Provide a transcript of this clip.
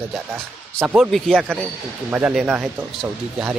ज़्यादा सपोर्ट भी किया करें, क्योंकि मज़ा लेना है तो सऊदी के हर।